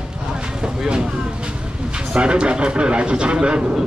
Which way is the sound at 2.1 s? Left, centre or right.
Right.